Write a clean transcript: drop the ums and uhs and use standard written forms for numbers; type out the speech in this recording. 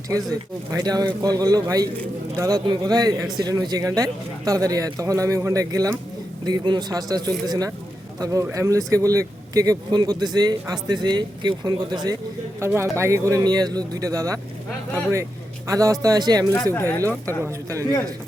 ঠিক আছে, তো ভাইটা আমাকে কল করলো, ভাই দাদা তুমি কোথায়, অ্যাক্সিডেন্ট হয়েছে এখানটায়, তাড়াতাড়ি আয়। তখন আমি ওখানটায় গেলাম, দেখি কোনো শ্বাস টাস চলতেছে না। তারপর অ্যাম্বুলেন্সকে বলে কে কে ফোন করতেছে, আসতেছে, কেউ ফোন করতেছে। তারপর বাইকে করে নিয়ে আসলো দুইটা দাদা। তারপরে আধা রাস্তায় এসে অ্যাম্বুলেন্সে উঠাই দিল, তারপর হসপিটালে নিয়ে আসলো।